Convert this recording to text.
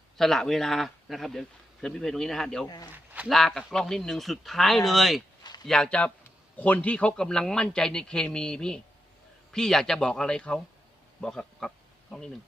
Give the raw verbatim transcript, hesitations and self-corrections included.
สละเวลานะครับ เดี๋ยวเชิญพี่เพชรตรงนี้นะฮะเดี๋ยว ลากับกล้องนิดนึงสุดท้ายเลย อยากจะคนที่เขากำลังมั่นใจในเคมีพี่ พี่อยากจะบอกอะไรเขา บอกกับกับกล้องนิดนึง